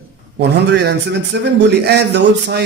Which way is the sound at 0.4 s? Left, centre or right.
Right.